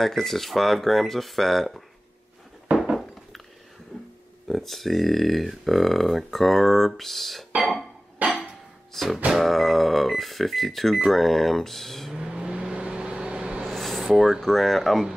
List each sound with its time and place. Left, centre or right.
0.0 s speech: centre
4.5 s speech: centre
8.2 s a sound: right
8.9 s music: centre
9.3 s speech: centre
12.2 s vehicle: centre
13.7 s a sound: centre
14.4 s speech: centre